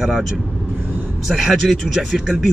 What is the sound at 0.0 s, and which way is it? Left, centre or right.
Speech, centre.